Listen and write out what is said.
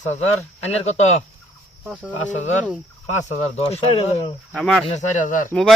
5000। আইনের কত? 5000, 5000, 10,000। আমার আইনের 4000। মোবাইল।